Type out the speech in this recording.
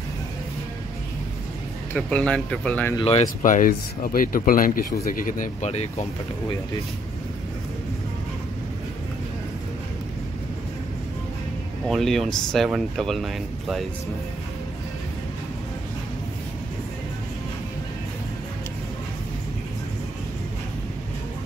999 999 lowest price. अब भाई 999 के शूज़ देखिए कितने बड़े कॉम्पैक्ट। ओ यार ये only on 799 price में।